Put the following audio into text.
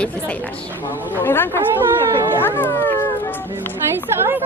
Keyifli seyirler. Neden kaçtı oluyor peki? Ana!